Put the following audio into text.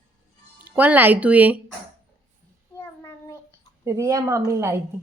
કોણ લાવ્યું તું એ? રિયા મામી લાવી હતી.